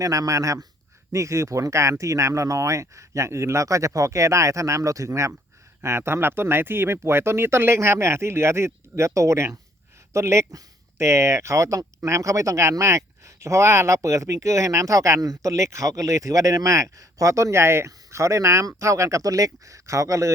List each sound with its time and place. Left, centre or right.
0.0 s speech: right